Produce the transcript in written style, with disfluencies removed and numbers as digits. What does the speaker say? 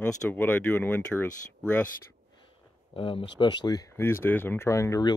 Most of what I do in winter is rest, especially these days. I'm trying to really